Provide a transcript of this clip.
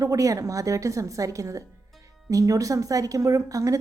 കൂടിയാണ് മാധവേട്ടൻ സംസാരിക്കുന്നത്. നിന്നോട് സംസാരിക്കുമ്പോഴും അങ്ങനെ.